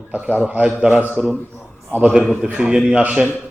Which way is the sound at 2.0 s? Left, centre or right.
Centre.